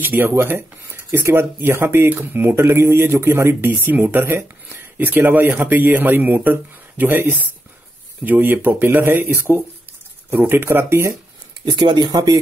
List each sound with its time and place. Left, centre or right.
0.0 s speech: right
11.7 s speech: right